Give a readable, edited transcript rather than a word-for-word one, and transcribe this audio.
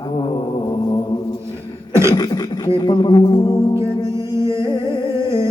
কেবল গুরুকে দিয়ে।